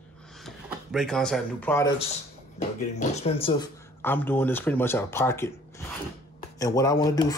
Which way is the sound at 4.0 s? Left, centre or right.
Centre.